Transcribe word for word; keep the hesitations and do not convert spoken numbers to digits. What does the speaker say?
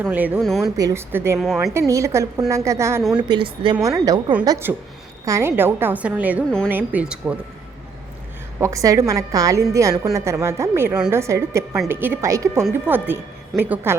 లేదు, నూనె పీలుస్తుందేమో అంటే నీళ్ళు కలుపుకున్నాం కదా, నూనె పీలుస్తుందేమో అని డౌట్ ఉండొచ్చు, కానీ డౌట్ అవసరం లేదు, నూనె ఏం పీల్చుకోదు. ఒక సైడు మనకు కాలింది అనుకున్న తర్వాత మీరు రెండో సైడు తిప్పండి, ఇది పైకి పొంగిపోద్ది మీకు కల.